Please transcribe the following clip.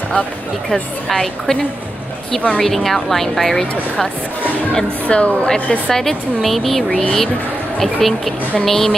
Up because I couldn't keep on reading Outline by Rachel Cusk, and so I've decided to maybe read, I think the name